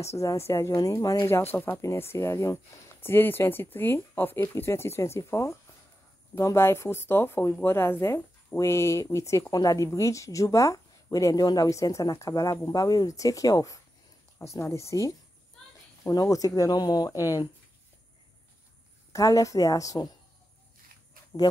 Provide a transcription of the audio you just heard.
Susan Sia Johnny, manager, House of Happiness Sierra Leone. Tide, di 23 of April 2024, dɔn bay fudstɔf fɔ wi brɔda dɛn we wi tek ɔnda di brij, Juba, we dɛn de ɔnda wi sɛnta na Kabala Bumba, we wi tek kia ɔf. As una de si, wi nɔ go tek dɛn nɔmɔ ɛn kam lɛf dɛn ya so. Gɛt